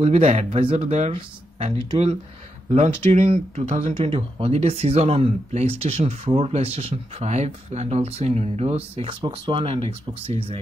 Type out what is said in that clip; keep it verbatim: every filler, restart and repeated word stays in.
Will be the advisor there, and it will launch during two thousand twenty holiday season on PlayStation four, PlayStation five, and also in Windows, Xbox One and Xbox Series X.